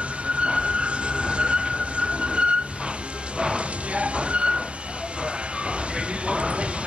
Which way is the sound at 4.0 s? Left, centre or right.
Right.